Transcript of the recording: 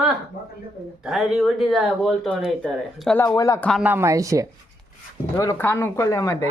તારી ઉડી જાય, બોલતો નહીં તારે. ઓલા ઓલા ખાનામાં છે, ઓલું ખાનું ખોલે એમાં.